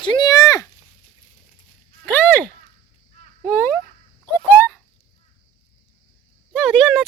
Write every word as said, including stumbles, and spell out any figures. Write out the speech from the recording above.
준이야! 가을! 어? 코코? 나 어디 갔나?